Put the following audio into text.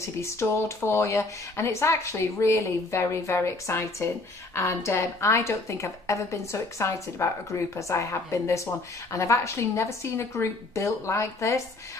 To be stored for you, and it's actually really very, very exciting. And I don't think I've ever been so excited about a group as I have been this one, and I've actually never seen a group built like this.